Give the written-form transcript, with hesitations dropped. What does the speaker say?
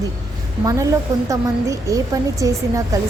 మనలో కొంతమంది ఏ పని చేసినా కలిసి.